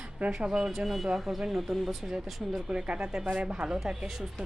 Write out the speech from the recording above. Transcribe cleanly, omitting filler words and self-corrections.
আপনারা সবাই ওর জন্য দোয়া করবেন, নতুন বছর যাতে সুন্দর করে কাটাতে পারে, ভালো থাকে, সুস্থ।